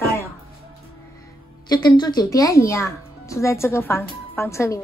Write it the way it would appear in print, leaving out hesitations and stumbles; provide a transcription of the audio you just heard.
大哟，就跟住酒店一样，住在这个房车里面。